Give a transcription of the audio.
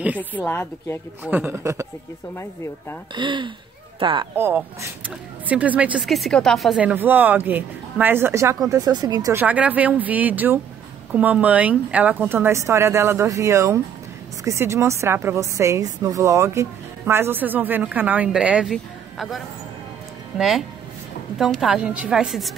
Não sei que lado que é que põe, né? Esse aqui sou mais eu, tá? Tá, ó. Simplesmente esqueci que eu tava fazendo vlog, mas já aconteceu o seguinte, eu já gravei um vídeo com mamãe, ela contando a história dela do avião. Esqueci de mostrar pra vocês no vlog, mas vocês vão ver no canal em breve. Agora, né? Então tá, a gente vai se despedir.